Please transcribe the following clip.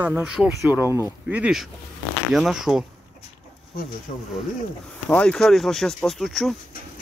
Нашел все равно. Видишь? Я нашел. А, იქ არის, ახლა сейчас постучу.